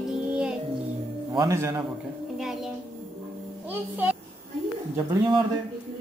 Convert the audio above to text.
One is enough, okay. جبلیاں ماردے۔